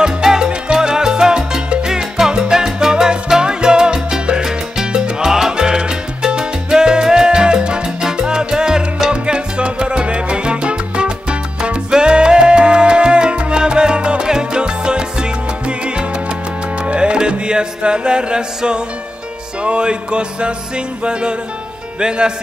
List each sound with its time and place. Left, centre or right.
0.0 s salsa music: centre
16.8 s music: right
22.0 s speech: right